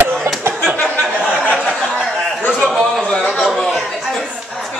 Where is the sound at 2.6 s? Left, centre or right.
Centre.